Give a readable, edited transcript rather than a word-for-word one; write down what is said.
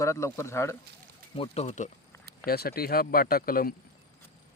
लवकर झाड मोठं होतं. यासाठी हा बाटा कलम.